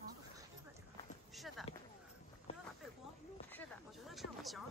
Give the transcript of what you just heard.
就是黑了点儿。是的，有点背光。是的，我觉得这种景。